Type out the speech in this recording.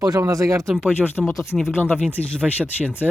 Spojrzał na zegar, to bym powiedział, że ten motocykl nie wygląda więcej niż 20 tysięcy.